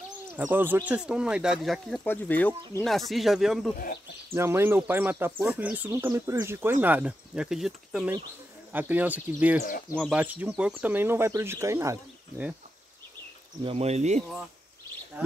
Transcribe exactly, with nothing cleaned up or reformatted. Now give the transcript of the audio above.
Agora os outros já estão numa idade já que já pode ver. Eu nasci já vendo minha mãe e meu pai matar porco e isso nunca me prejudicou em nada. E acredito que também a criança que vê um abate de um porco também não vai prejudicar em nada, né? Minha mãe ali.